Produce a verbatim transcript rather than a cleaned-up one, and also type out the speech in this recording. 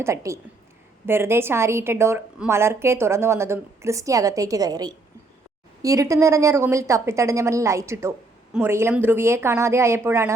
തട്ടി. വെറുതെ ചാരിയിട്ട ഡോർ മലർക്കെ തുറന്നു വന്നതും ക്രിസ്റ്റി അകത്തേക്ക് കയറി. ഇരുട്ട് നിറഞ്ഞ റൂമിൽ തപ്പിത്തടഞ്ഞവൻ ലൈറ്റിട്ടു. മുറിയിലും ധ്രുവിയെ കാണാതെ ആയപ്പോഴാണ്.